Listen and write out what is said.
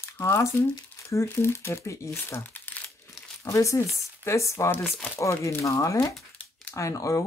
Hasen, Küken, Happy Easter. Aber ihr seht, das war das Originale, 1 Euro.